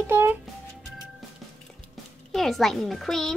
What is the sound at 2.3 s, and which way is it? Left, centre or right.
A child's voice, centre.